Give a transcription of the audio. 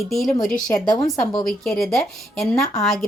രീതിയിലും ഒരു ക്ഷതവും സംഭവിക്കരുത് എന്ന.